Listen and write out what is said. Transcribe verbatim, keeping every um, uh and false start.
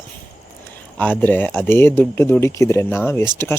ಆದರೆ ಅದೇ ದುಡ್ಡು ದುಡುಕಿದ್ರೆ ನಾವು ಎಷ್ಟು ಕಷ್ಟ.